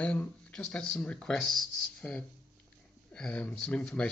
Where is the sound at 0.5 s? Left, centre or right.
Centre.